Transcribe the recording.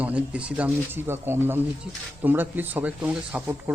অনেক বেশি দাম নিচ্ছি বা কম দাম নিচ্ছি। তোমরা প্লিজ সবাই একটু আমাকে সাপোর্ট করো।